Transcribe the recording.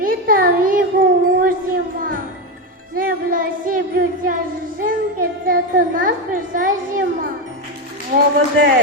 Вітер віху зима. Земля сіплються жінки, це до нас прийшла зима. Молодець.